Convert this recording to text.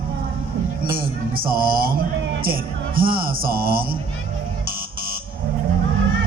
12752